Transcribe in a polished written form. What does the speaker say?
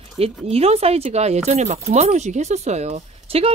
이런 사이즈가 예전에 막 9만원씩 했었어요. 제가.